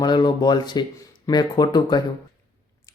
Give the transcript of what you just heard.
મળેલો બોલ છે. મેં ખોટું કહ્યું.